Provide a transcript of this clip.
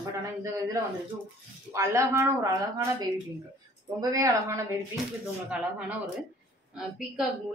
But ஆனால் இந்த இதில் வந்துருச்சு. அழகான ஒரு அழகான பேபி பிங்க், ரொம்பவே அழகான baby pink with உங்களுக்கு அழகான ஒரு பீகாக்.